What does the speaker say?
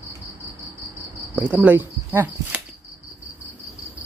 7-8 ly ha.